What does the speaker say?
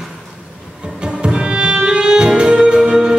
(no speech)